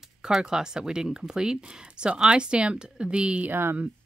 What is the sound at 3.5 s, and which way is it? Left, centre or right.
Speech, right.